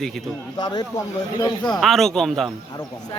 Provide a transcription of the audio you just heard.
দেখি তো। তার রেট কম। আরো কম দাম। আরো কম।